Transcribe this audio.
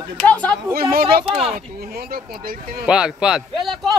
Deus sabe O irmão deu ponto, o irmão deu ponto. Ele que não... Quase, quase. Ele é covarde.